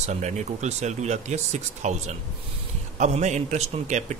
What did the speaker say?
100, ये total salary हो जाती है 6,000। अब हमें interest on capital.